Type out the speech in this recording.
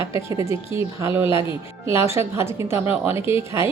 শাকটা খেতে যে কি ভালো লাগে। লাউ শাক ভাজি কিন্তু আমরা অনেকেই খাই।